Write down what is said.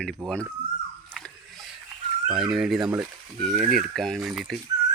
വേണ്ടി പോവാണ്. അപ്പോൾ അതിന് വേണ്ടി നമ്മൾ ഏണി എടുക്കാൻ വേണ്ടിയിട്ട്.